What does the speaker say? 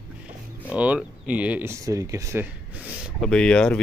और ये इस तरीके से। अबे यार।